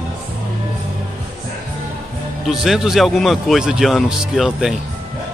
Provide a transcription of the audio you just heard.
200 e alguma coisa de anos que ela tem.